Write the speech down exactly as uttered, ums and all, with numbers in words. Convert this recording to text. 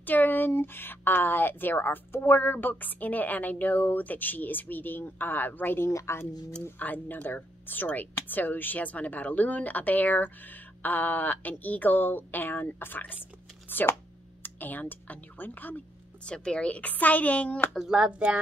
Dern. Uh, there are four books in it, and I know that she is reading, uh, writing an, another story. So she has one about a loon, a bear, uh, an eagle, and a fox. So, and a new one coming. So very exciting. Love them.